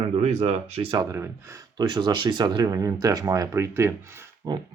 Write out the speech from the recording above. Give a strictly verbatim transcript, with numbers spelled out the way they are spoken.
другий за шістдесят гривень. Той, що за шістдесят гривень, він теж має прийти. Ну,